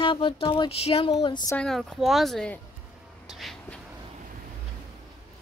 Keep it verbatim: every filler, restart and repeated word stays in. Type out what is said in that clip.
Have a Dollar General inside our closet.